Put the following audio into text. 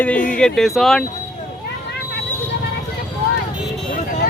এইদিকে স্টেশন।